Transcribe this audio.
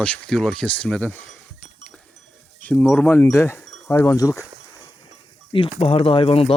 Gidiyorlar kestirmeden. Şimdi normalinde hayvancılık ilkbaharda hayvanı daha